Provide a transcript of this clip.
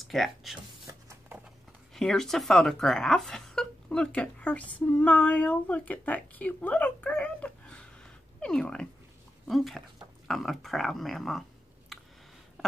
Sketch. Here's the photograph. Look at her smile. Look at that cute little grin. Anyway, okay. I'm a proud mama.